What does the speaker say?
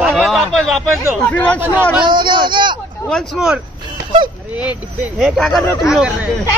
वापस वापस दो। Once more, once more. अरे डिब्बे। ये क्या कर रहे हो तुम लोग?